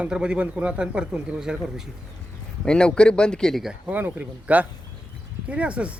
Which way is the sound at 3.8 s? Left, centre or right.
Right.